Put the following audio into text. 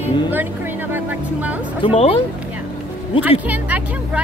Learning Korean about like 2 months or 2 months? Yeah. 어떻게 I can write.